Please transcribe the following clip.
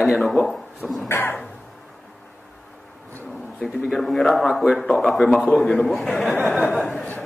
Nopo? Semua. Sing dipikir Pangeran ra kowe tok, kabeh makhluk gitu nopo.